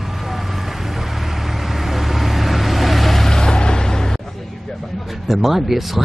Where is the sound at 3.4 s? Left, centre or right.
Centre.